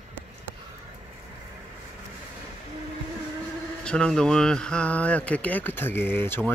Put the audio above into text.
천왕동을 하얗게 깨끗하게 정화.